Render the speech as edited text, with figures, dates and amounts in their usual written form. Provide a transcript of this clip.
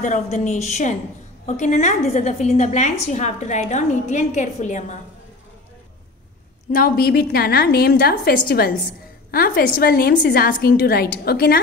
Of the nation. Okay, Nana, these are the fill in the blanks. You have to write down neatly and carefully, Amma. Now, B bit, Nana, name the festivals. Festival names is asking to write. Okay, na?